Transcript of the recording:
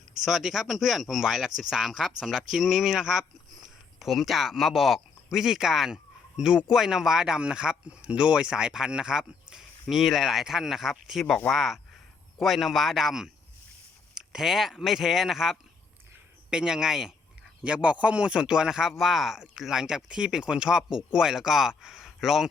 สวัสดีครับเพื่อนๆผมไหวแลบ13 ครับสำหรับคลิปนี้นะครับ ผมจะมาบอกวิธีการดูกล้วยน้ำว้าดำนะครับ โดยสายพันธุ์นะครับ มีหลายๆท่านนะครับที่บอกว่ากล้วยน้ำว้าดำแท้ไม่แท้นะครับ เป็นยังไง อยากบอกข้อมูลส่วนตัวนะครับว่าหลังจากที่เป็นคนชอบปลูกกล้วย แล้วก็ลอง